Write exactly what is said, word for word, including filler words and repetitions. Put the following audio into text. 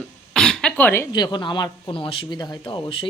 হ্যাঁ করে, যখন আমার কোনো অসুবিধা হয় তো অবশ্যই।